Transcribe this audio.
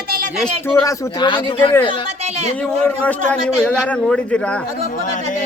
ಎಷ್ಟು ಊರ ಸುತ್ಕೊಂಡ್ ಬಂದಿದ್ದೀರಿ? ಈ ಊರಿನಷ್ಟ ನೀವು ಎಲ್ಲಾರ ನೋಡಿದ್ದೀರಾ?